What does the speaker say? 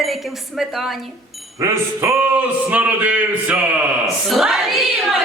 Вареники в сметані. Христос народився! Славімо!